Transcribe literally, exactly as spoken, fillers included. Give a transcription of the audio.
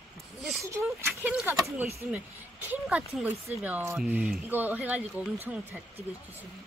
근데 수중 캠 같은 거 있으면 캠 같은 거 있으면 음. 이거 해가지고 엄청 잘 찍을 수 있어요.